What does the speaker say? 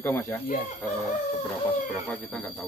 Juga, Mas, ya. Iya. Seberapa seberapa kita nggak tahu.